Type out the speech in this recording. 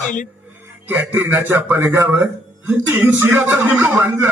कॅटरीनाच्या पलंगावर तीन शिराचा लिंबू बांधला.